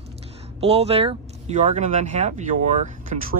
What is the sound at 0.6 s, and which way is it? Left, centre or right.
Speech, right.